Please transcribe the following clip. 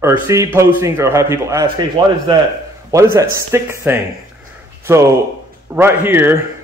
Or see postings or have people ask, hey, what is that? What is that stick thing? So right here,